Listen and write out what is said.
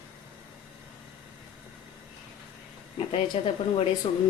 आता याच्यात आपण वडे सोडून.